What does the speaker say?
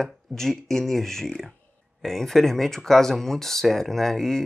de energia. Infelizmente o caso é muito sério, né? E